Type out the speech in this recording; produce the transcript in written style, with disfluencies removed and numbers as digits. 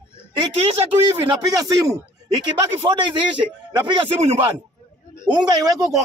Ikiisha tu hivi napiga simu, ikibaki 4 days iishe, napiga simu nyumbani, unga iwekwe kwa.